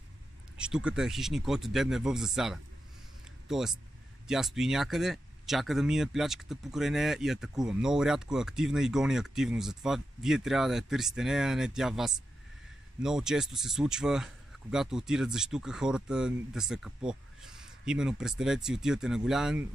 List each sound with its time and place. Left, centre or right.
0.6 s speech: centre